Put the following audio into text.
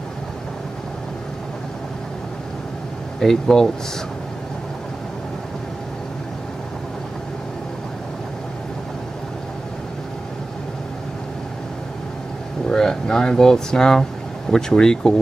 8 volts. We're at 9 volts now, which would equal